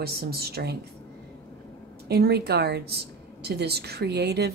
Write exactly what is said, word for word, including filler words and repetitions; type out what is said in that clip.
With some strength in regards to this creative.